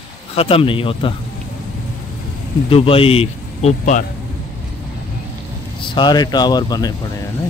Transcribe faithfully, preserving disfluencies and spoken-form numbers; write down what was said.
ख़त्म नहीं होता। दुबई ऊपर सारे टावर बने पड़े हैं ना।